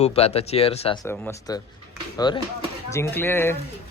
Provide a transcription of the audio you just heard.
खूप आता चेअर्स असं मस्त. हो रे, जिंकले.